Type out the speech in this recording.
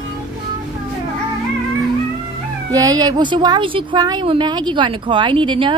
Yeah. Well, so why was you crying when Maggie got in the car? I need to know.